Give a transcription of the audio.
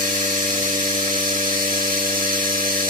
(no speech)